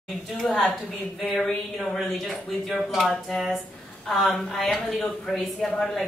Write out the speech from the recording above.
You do have to be very, religious with your blood test. I am a little crazy about it. Like,